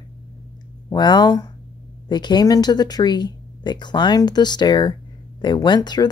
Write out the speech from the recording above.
Well, they came into the tree, they climbed the stair, they went through.